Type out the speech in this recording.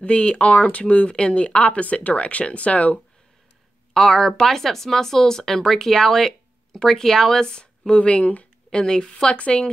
the arm to move in the opposite direction. So our biceps muscles and brachialis moving in the flexing.